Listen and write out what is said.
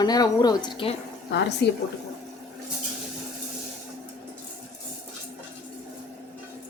மணி நேரம் ஊற வச்சுருக்கேன். அரிசியை போட்டுக்குவோம்.